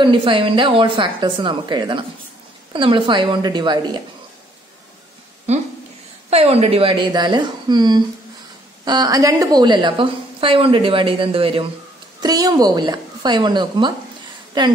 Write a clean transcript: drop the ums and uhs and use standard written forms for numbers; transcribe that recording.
25-ന്റെ all factors നമുക്ക് എഴുതണം. അപ്പം നമ്മൾ 5 കൊണ്ട് ഡിവൈഡ് ചെയ്യാം. 5 കൊണ്ട് ഡിവൈഡ് ചെയ്താൽ 2 പോവില്ലല്ലോ. അപ്പോൾ 5 കൊണ്ട് ഡിവൈഡ് ചെയ്ത് എന്ത് വരും? 3ഉം പോവില്ല. 5 കൊണ്ട് നോക്കുമ്പോൾ 2.